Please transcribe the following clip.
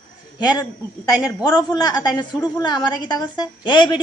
হের তাইনের বড় ফুলা, তাইনের ছোট ফুলা আমারে কিতা করছে, এই বেডি।